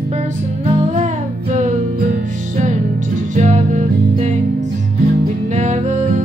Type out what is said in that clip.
Personal evolution, teach each other things we never.